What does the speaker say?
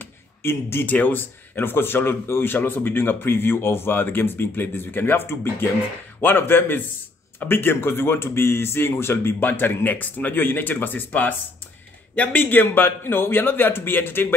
In details. And of course, we shall also be doing a preview of the games being played this weekend. We have two big games. One of them is a big game because we want to be seeing who shall be bantering next. Unajua United versus Spurs. Yeah, big game, but we are not there to be entertained by